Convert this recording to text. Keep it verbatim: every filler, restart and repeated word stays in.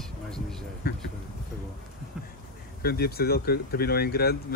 mais ligeiro, mas foi, foi bom. Foi um dia pesadelo que terminou em grande.